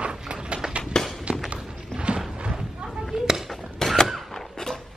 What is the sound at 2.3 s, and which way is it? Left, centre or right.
Slam, right.